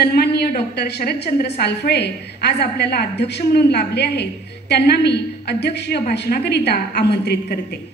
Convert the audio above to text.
सन्माननीय डॉक्टर शरदचंद्र सालफळे आज आपल्याला अध्यक्ष म्हणून लाभले आहेत. त्यांना मी अध्यक्षीय भाषणाकरिता आमंत्रित करते.